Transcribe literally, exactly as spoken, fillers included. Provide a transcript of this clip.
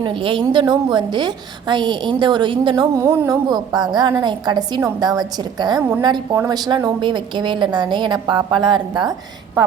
இல்லையா? இந்த நோன்பு வந்து இந்த ஒரு இந்த நோன்பு மூணு நோன்பு வைப்பாங்க. ஆனால் நான் கடைசி நோன்பு தான் வச்சுருக்கேன். முன்னாடி போன வருஷம்லாம் நோன்பே வைக்கவே இல்லை நான், ஏன்னா பாப்பாலாம் இருந்தால். இப்போ.